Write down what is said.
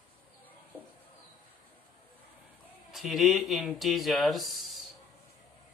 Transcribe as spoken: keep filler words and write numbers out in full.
Three integers.